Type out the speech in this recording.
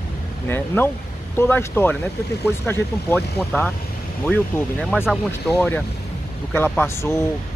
né? Não toda a história, né? Porque tem coisas que a gente não pode contar no YouTube, né? Mas alguma história do que ela passou.